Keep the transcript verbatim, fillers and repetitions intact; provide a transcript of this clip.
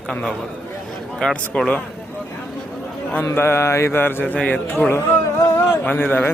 ಹೋಗ್ಬೋದು. ಕಾರ್ಡ್ಸ್ಗಳು ಒಂದು ಐದಾರು ಜೊತೆ ಎತ್ತುಗಳು ಬಂದಿದ್ದಾವೆ.